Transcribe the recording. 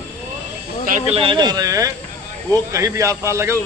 उस टाइप के लगाए जा रहे हैं, वो कहीं भी आसपास लगे।